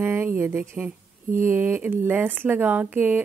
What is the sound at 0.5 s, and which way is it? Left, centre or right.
Speech, right.